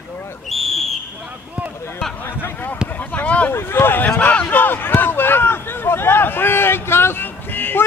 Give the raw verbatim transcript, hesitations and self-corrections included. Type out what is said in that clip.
Put it in, Gaz! Put